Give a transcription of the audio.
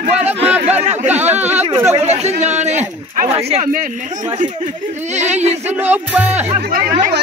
Wala ma ba ka ku da wala tinyane. Yi si lo gba.